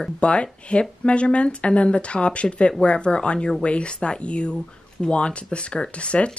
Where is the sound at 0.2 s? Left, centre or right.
Left.